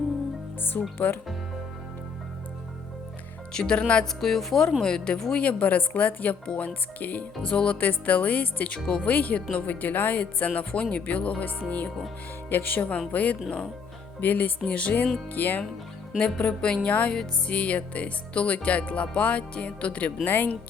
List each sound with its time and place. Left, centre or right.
0.6 s a woman's voice: left
3.5 s speech: centre
4.0 s a woman's voice: centre; by 6.3 s left
6.4 s speech: centre
7.0 s a woman's voice: left
7.4 s speech: left
7.8 s a woman's voice: left
12.5 s a woman's voice: left
16.1 s speech: left
20.2 s a woman's voice: left